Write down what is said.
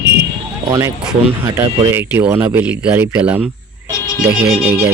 অনেকক্ষণ হাঁটার পরে একটি অনাবিল গাড়ি পেলাম। দেখেন এই গাড়ি।